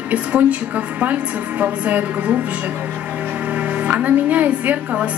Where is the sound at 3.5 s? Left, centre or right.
Right.